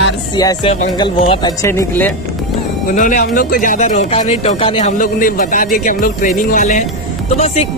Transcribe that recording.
CISF uncle बहुत अच्छे निकले, उन्होंने हम लोग को ज़्यादा रोका नहीं टोका नहीं, हम लोग ने बता दिया कि हम लोग ट्रेनिंग वाले हैं। तो बस एक।